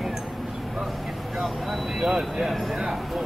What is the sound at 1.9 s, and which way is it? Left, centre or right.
Speech, centre.